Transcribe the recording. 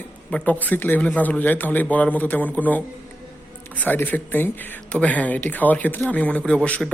বা টক্সিক লেভেলে না চলে যায়, তাহলে বলার মতো তেমন কোনো সাইড এফেক্ট নেই। তবে হ্যাঁ, এটি খাওয়ার ক্ষেত্রে আমি মনে করি অবশ্যই।